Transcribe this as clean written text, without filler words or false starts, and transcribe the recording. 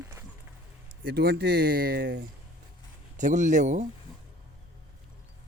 ఎటువంటి తెగులు లేవు.